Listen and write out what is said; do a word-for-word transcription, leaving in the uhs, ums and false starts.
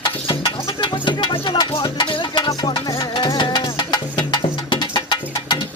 மச்சல போட்டு இருக்கிற பொண்ணு.